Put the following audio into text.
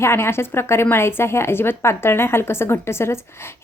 आणि अशाच प्रकारे मळायचं आहे, अजिबात पातळ नाही, हलकंसं घट्टसरच.